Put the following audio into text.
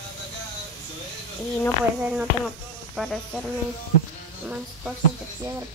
Y no puede ser, no tengo para hacerme más cosas de piedra.